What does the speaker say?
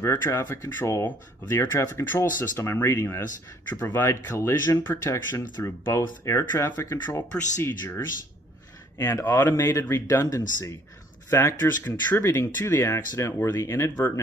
Air traffic control, of the air traffic control system, I'm reading this, to provide collision protection through both air traffic control procedures and automated redundancy. Factors contributing to the accident were the inadvertent